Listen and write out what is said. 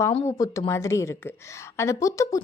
பாம்பு புத்து மாதிரி இருக்குது. அந்த புத்து.